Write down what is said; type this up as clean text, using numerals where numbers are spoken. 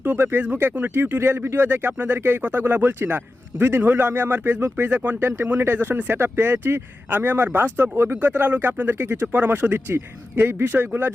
ইউটিউবে, ফেসবুকে কোনো টিউটোরিয়াল ভিডিও দেখে আপনাদেরকে এই কথাগুলো বলছি না। 2 দিন হইলো আমি আমার ফেসবুক পেজে content monetization set পেয়েছি। আমি আমার বাস্তব অভিজ্ঞতার আলোকে আপনাদেরকে কিছু পরামর্শ দিচ্ছি। এই বিষয়গুলো।